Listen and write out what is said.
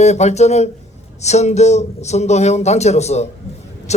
발전을 선도해온 단체로서.